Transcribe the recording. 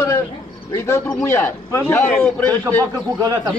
Îi dă drumul iar. Păi nu, iar o oprește. Cred că facă cu găleata.